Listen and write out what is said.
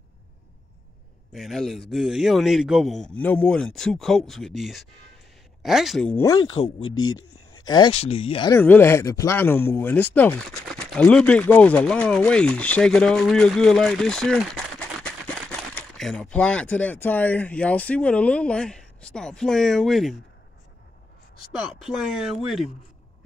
Man, that looks good. You don't need to go no more than two coats with this. Actually, one coat we did it. Actually, yeah, I didn't really have to apply no more. And this stuff, a little bit goes a long way. Shake it up real good like this here. And apply it to that tire. Y'all see what it look like. Stop playing with him. Stop playing with him.